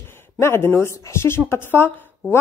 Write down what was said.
معدنوس، حشيش مقطفه.